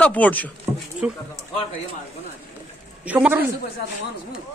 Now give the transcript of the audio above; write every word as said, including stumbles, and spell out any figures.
بوٚڑ چھُ۔ یہِ چھُ مگر۔